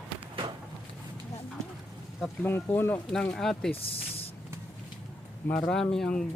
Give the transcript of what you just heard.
Tatlong puno ng atis. Marami ang